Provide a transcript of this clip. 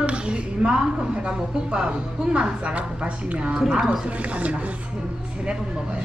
이만큼 해가 뭐 국밥 국만 싸갖고 가시면 15,000원 하면 한 세네 번 먹어요.